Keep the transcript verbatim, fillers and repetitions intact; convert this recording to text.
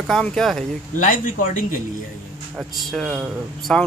काम क्या है ये? लाइव रिकॉर्डिंग के लिए है ये। अच्छा, साउंड।